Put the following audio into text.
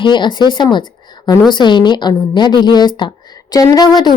असे समज. अनुसयेने अनुज्ञा दिली असता चंद्र व.